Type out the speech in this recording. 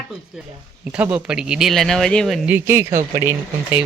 ખબર પડી ગઈ ડેલા નવા જેવા ને કેવી ખબર પડી એની કોણ થઈ.